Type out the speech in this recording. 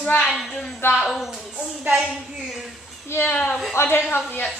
Random battles. On GameCube. Yeah, I don't have the